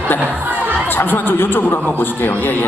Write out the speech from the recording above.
네. 잠시만 좀 이쪽으로 한번 보실게요. 예.